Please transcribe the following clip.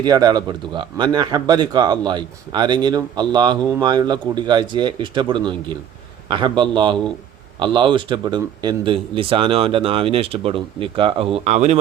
അടയാളപ്പെടുത്തുക. മൻ അഹബ്ബ ലിഖാ അള്ളാഹി, ആരെങ്കിലും അള്ളാഹുവുമായുള്ള കൂടിക്കാഴ്ചയെ ഇഷ്ടപ്പെടുന്നുവെങ്കിൽ അഹബ്ബ അള്ളാഹു, അള്ളാഹു ഇഷ്ടപ്പെടും. എന്ത്? ലിസാനോ, അവന്റെ നാവിനെ ഇഷ്ടപ്പെടും. ലിഖാ അഹു, അവനുമായി.